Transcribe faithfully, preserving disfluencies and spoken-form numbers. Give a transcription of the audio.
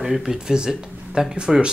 Very brief visit. Thank you for your.